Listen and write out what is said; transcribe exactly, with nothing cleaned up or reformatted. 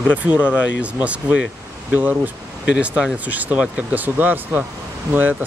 Фюрера из Москвы Беларусь перестанет существовать как государство, но это